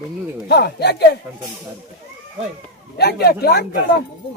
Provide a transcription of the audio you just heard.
ಹಾ, ಯಾಕೆ ಯಾಕೆ ಕ್ಲಾರ್ಕ್ ಅಲ್ಲ?